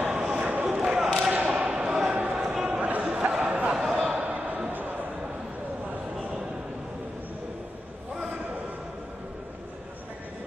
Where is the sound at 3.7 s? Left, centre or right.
Centre.